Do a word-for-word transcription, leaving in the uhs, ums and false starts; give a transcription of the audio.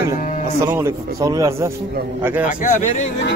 Assalomu alaykum. Sog'ligingiz yaxshimi? Aka, yaxshimi? Aka, bering.